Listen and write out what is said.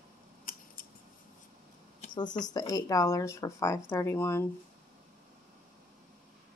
So this is the $8 for 531.